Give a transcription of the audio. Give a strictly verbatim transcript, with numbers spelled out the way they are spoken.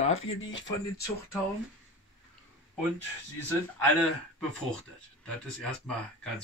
Gelegt von den Zuchttauben und sie sind alle befruchtet. Das ist erstmal ganz